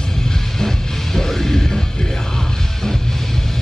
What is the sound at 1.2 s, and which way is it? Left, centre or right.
Music, centre.